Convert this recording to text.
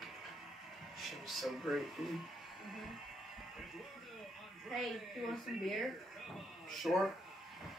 Shit was so great, dude. Mm-hmm. Hey, do you want some beer? Sure.